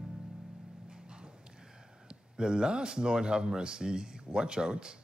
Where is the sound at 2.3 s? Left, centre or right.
Right.